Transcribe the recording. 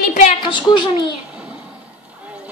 Pekka, scusami.